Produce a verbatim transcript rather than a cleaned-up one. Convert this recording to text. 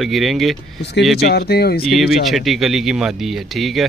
गिरेंगे। ये भी उसके भी चार थे और इसके भी ये भी चार। छठी कली की मादी है, ठीक है।